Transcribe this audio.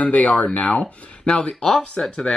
They are now. Now the offset to that